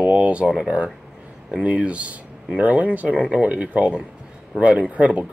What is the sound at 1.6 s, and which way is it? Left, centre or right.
Speech, right.